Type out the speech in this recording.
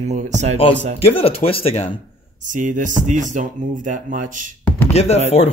Move it side by side. Give it a twist again. See, these don't move that much. Give that forward.